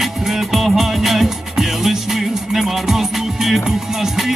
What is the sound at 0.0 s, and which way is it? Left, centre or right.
Music, centre.